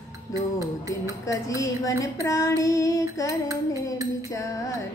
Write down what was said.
दो दिन का जीवन प्राणी कर ले विचार।